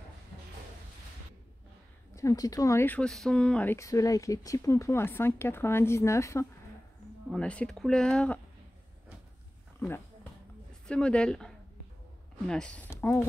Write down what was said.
Un petit tour dans les chaussons avec ceux-là, avec les petits pompons à 5,99 €. On a cette couleur. On a ce modèle. On a en